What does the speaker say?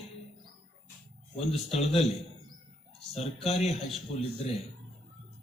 ಒಂದು ಸ್ಥಳದಲ್ಲಿ ಸರ್ಕಾರಿ ಹೈಸ್ಕೂಲ್ ಇದ್ದರೆ.